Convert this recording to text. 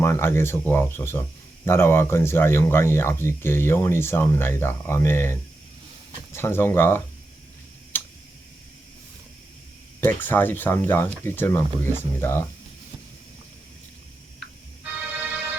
악에서 구하옵소서. 나라와 권세와 영광이 아버지께 영원히 있사옵나이다. 아멘. 찬송가 143장 1절만 부르겠습니다.